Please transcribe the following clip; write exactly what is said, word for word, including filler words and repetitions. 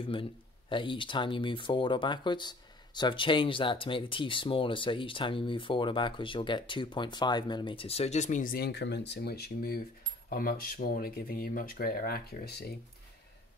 Movement uh, each time you move forward or backwards. So I've changed that to make the teeth smaller, so each time you move forward or backwards you'll get two point five millimeters. So it just means the increments in which you move are much smaller, giving you much greater accuracy.